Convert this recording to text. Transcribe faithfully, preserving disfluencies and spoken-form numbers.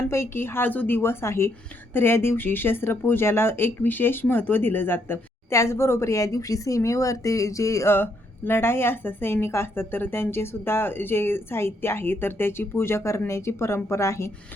पैकी हा जो दिवस आहे तर या दिवशी शस्त्रपूजाला एक विशेष महत्त्व दिलं जातं. त्याचबरोबर या दिवशी सीमेवरती जे लढाई असतात, सैनिक असतात, तर त्यांचेसुद्धा जे साहित्य आहे तर त्याची पूजा करण्याची परंपरा आहे.